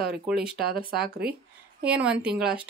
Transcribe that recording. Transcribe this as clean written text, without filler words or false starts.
ಅವ್ರಿಗೆ ಕುಳ್ಳು ಇಷ್ಟ ಆದ್ರೆ ಸಾಕ್ರಿ. ಏನು ಒಂದು ತಿಂಗಳು ಅಷ್ಟು.